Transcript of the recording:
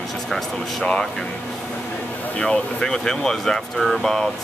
Was just kind of still a shock, and the thing with him was after about